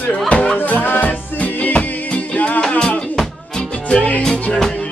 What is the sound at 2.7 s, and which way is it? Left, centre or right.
Music, left.